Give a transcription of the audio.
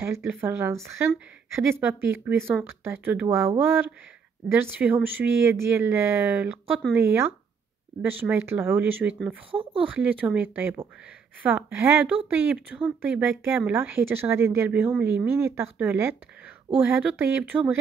شعلت الفران سخن، خديت papier cuisson قطعته دواور، درت فيهم شوية ديال القطنيه باش ما يطلعوا لي شوية نفخوا وخليتهم يطيبوا. فهادو طيبتهم طيبة كاملة حيتاش غادي ندير بهم les mini tartelettes، وهادو طيبتهم.